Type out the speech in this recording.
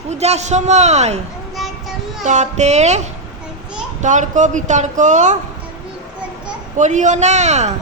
পূজার সময় ততে তর্ক বিতর্ক করিও না।